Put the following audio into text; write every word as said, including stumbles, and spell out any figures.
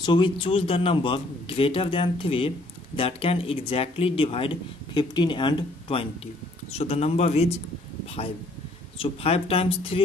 So we choose the number greater than three that can exactly divide fifteen and twenty. So the number is five. So five times three.